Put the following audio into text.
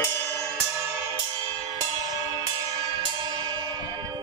(no speech)